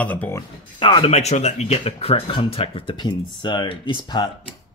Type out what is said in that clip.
Motherboard. To make sure that you get the correct contact with the pins. So this part